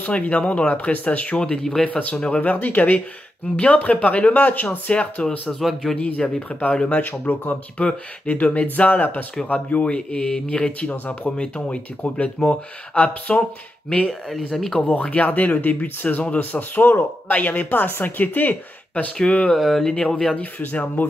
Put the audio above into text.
Évidemment dans la prestation délivrée face au Neroverdi qui avait bien préparé le match, hein. Certes, ça se voit que Dionisi avait préparé le match en bloquant un petit peu les deux Mezza là, parce que Rabiot et Miretti dans un premier temps ont été complètement absents. Mais les amis, quand vous regardez le début de saison de Sassuolo, bah, il n'y avait pas à s'inquiéter parce que les Neroverdi faisaient un mauvais